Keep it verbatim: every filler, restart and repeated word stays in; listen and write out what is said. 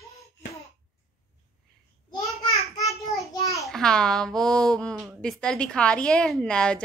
हाँ वो बिस्तर दिखा रही है।